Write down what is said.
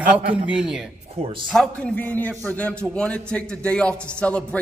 How convenient. Of course. How convenient for them to want to take the day off to celebrate.